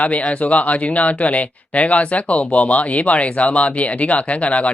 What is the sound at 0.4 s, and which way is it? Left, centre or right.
Speech, left.